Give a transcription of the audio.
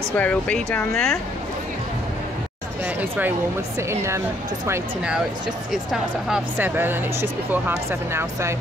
That's where he'll be down there. Yeah, it's very warm. We're sitting just waiting now. It starts at 7:30 and it's just before 7:30 now, so.